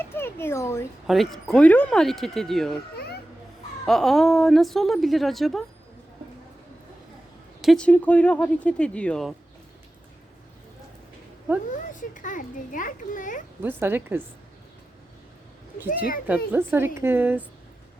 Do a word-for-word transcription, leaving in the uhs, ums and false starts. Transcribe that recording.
Ediyor. Hareket, kuyruğu mu hareket ediyor? Aa, nasıl olabilir acaba? Keçinin kuyruğu hareket ediyor. Bak. Bunu çıkartacak mı? Bu sarı kız. Küçük tatlı sarı kız.